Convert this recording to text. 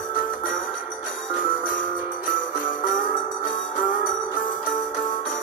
(no speech)